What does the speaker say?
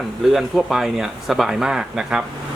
เรือนทั่วไปเนี่ยสบายมากนะครับ